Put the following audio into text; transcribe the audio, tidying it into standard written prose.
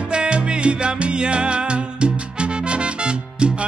Vida mía.